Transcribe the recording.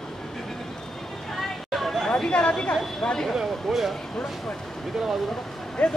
Radhika, Radhika, Radhika.